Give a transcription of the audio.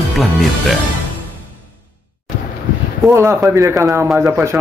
Planeta. Olá, família canal Mais Apaixonado.